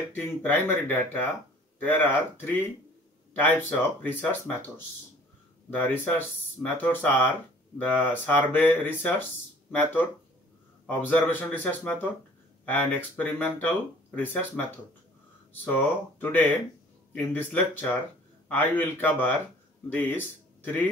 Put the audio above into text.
Collecting primary data, there are three types of research methods. The research methods are the survey research method, observation research method, and experimental research method. So today in this lecture, I will cover these three.